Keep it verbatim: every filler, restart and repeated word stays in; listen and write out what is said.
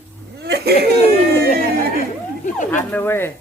ทันเลยเว้ย